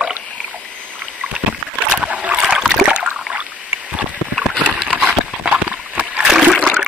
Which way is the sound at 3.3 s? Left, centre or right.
Right.